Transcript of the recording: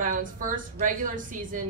Island's first regular season